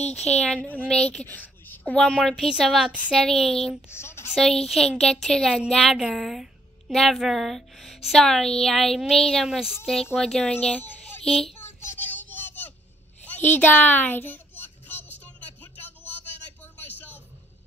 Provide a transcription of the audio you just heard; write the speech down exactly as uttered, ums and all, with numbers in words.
He can make one more piece of obsidian so he can get to the Nether. Never. Sorry, I made a mistake while doing it. He he died.